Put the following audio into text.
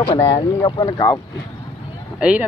Gốc này nè, cái gốc nó cột. Ý nó.